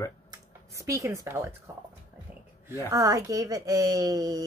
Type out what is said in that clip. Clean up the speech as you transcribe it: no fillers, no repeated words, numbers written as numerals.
Speak and Spell, it's called, I think. Yeah. I gave it a